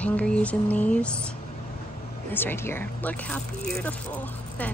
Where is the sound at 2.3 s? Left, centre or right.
Centre.